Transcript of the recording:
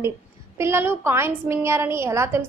పిల్లలు కాయిన్స్ మింగారని ఎలా తెలుస్తుంది?